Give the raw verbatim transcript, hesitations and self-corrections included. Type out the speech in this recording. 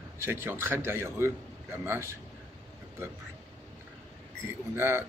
Celles qui entraînent derrière eux la masse, le peuple. Et on a